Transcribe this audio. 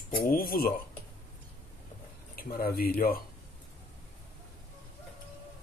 Polvos, ó. Que maravilha, ó.